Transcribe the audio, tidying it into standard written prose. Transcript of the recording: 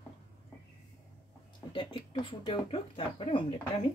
এটা একটু ফুটে উঠুক, তারপরে অমলেটটা আমি।